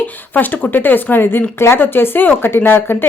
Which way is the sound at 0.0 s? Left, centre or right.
Left.